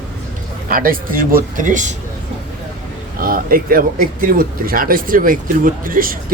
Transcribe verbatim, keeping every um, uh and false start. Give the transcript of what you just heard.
আঠাশ, ত্রিশ, বত্রিশ, একত্রিশ, বত্রিশ, আঠাশ, ত্রিশ এবং একত্রিশ, বত্রিশ।